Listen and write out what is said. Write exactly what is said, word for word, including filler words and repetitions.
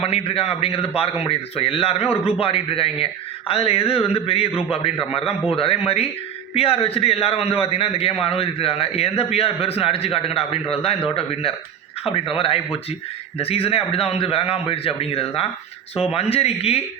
பண்ணிட்டு இருக்காங்க அப்படிங்கிறது பார்க்க முடியுது. ஸோ எல்லாருமே ஒரு குரூப்பாக ஆடிட்டு இருக்காங்க. அதில் எது வந்து பெரிய குரூப் அப்படின்ற மாதிரி தான் போகுது. அதே மாதிரி பிஆர் வச்சுட்டு எல்லாரும் வந்து பார்த்தீங்கன்னா இந்த கேம் அனுபவிச்சுட்டு இருக்காங்க. எந்த பிஆர் பெருசுன்னு அடிச்சு காட்டுங்கடா அப்படின்றது தான் இந்த வட்டம் வின்னர் அப்படின்ற மாதிரி ஆகிப்போச்சு. இந்த சீசனே அப்படி தான் வந்து விளங்காமல் போயிடுச்சு அப்படிங்கிறது தான். ஸோ மஞ்சரிக்கு.